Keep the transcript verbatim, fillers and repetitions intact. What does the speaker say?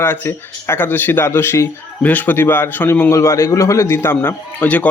আছে, একাদশী, দ্বাদশী, বৃহস্পতিবার, শনি মঙ্গলবার, এগুলো হলে দিতাম না। ওই যে।